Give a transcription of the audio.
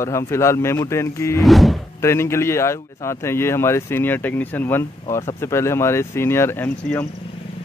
और हम फिलहाल मेमू ट्रेन की ट्रेनिंग के लिए आए हुए साथ हैं। ये हमारे सीनियर टेक्नीशियन 1 और सबसे पहले हमारे सीनियर MCM।